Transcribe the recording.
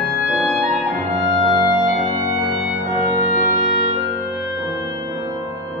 (no speech)